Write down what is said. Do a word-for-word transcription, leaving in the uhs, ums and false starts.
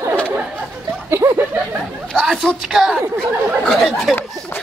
あ、そっちかとか言って。